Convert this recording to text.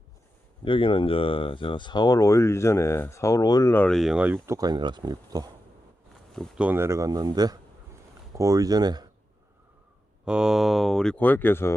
여기는 이제 제가 4월 5일 이전에 4월 5일 날에 영하 6도까지 내려갔습니다. 6도 내려갔는데 그 이전에 우리 고객께서.